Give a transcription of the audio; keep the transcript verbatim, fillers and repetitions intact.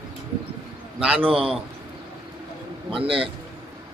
ನಾನು ಮೊನ್ನೆ.